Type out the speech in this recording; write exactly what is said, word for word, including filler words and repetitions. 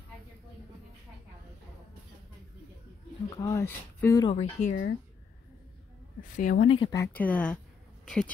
Oh gosh, food over here. Let's see, I want to get back to the kitchen.